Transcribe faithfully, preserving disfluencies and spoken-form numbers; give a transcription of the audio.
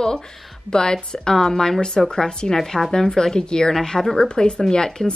But um, mine were so crusty and I've had them for like a year and I haven't replaced them yet.